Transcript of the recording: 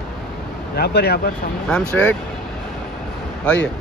यहाँ पर सामने। मैम स्ट्रेट आइए।